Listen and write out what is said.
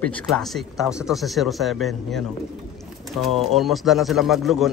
Pitch Classic. Tapos ito si 07. Yan o. So almost done na sila maglugon.